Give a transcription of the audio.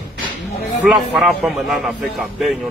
Fula fara bamanan na fɛ ka bɛɛ ɲɔgɔn.